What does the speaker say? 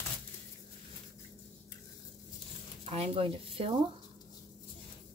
I'm going to fill.